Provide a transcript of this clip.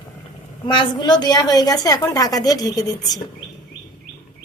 মাছগুলো দেওয়া হয়ে গেছে, এখন ঢাকা দিয়ে ঢেকে দিচ্ছি।